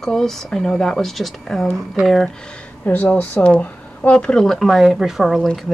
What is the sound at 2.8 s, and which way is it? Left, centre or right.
Speech, left.